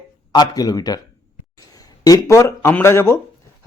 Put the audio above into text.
8 kilometre. এরপর আমরা যাব।